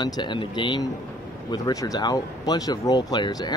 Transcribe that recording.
To end the game with Richards out, bunch of role players.